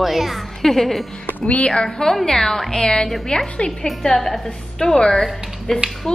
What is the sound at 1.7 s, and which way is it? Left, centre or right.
A woman's voice, centre.